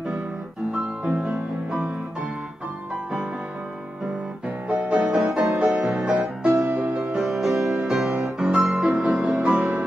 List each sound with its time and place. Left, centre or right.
0.7 s music: centre
4.6 s music: centre
5.1 s music: centre
6.5 s music: right
7.2 s music: centre